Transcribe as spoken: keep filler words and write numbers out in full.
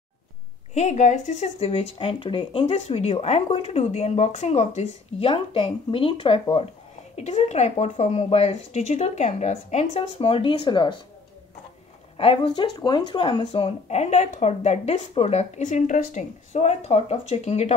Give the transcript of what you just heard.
Hey guys, this is Divij and today in this video I am going to do the unboxing of this Youngtang mini tripod. It is a tripod for mobiles, digital cameras and some small D S L Rs. I was just going through Amazon and I thought that this product is interesting, so I thought of checking it out.